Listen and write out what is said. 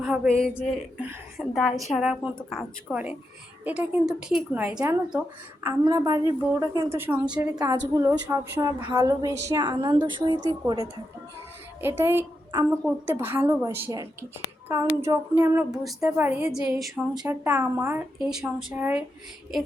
ভাবে যে দায় সারার মতো কাজ করে, এটা কিন্তু ঠিক নয়, জানো তো। আমরা বাড়ির বউরা কিন্তু সংসারের কাজগুলো সবসময় ভালোবেসে আনন্দ সহিতই করে থাকি। এটাই আমরা করতে ভালোবাসি আর কি। কারণ যখনই আমরা বুঝতে পারি যে এই সংসারটা আমার, এই সংসারে।